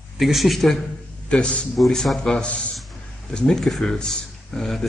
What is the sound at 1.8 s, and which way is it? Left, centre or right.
Speech, centre.